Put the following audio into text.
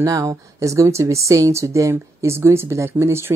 Now is going to be saying to them, is going to be like ministering.